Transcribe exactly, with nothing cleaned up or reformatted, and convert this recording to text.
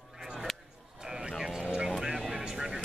No.